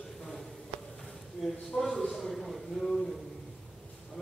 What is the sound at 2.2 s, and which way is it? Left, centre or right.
Speech, centre.